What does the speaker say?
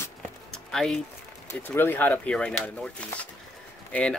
It's really hot up here right now in the Northeast, and